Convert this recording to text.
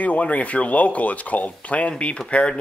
You're wondering if you're local, it's called Plan B Preparedness.